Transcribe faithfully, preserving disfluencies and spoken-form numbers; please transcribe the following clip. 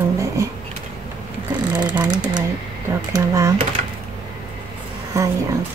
Bẻ cạnh rồi rãnh cho vậy cho keo vào hai dán.